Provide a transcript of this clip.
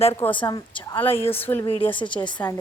అందరి కోసం చాలా యూస్ఫుల్ వీడియోస్ చేస్తాను.